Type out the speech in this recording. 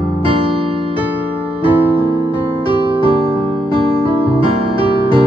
(no speech)